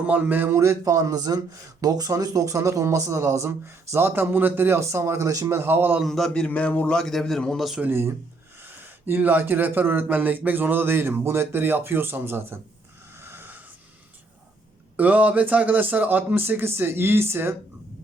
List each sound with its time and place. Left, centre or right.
0.1 s speech: right
5.5 s speech: right
6.1 s a man's voice: centre
7.8 s speech: right
13.1 s wheeze: right
14.9 s speech: centre